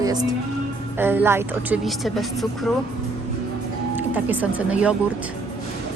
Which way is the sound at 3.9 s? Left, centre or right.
Centre.